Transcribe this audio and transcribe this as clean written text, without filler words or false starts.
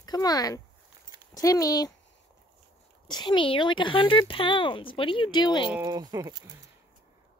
Come on. Timmy. Timmy, you're like 100 pounds. What are you doing? No.